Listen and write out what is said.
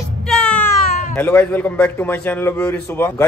Hello guys, welcome back to my channel. अभी सुबह।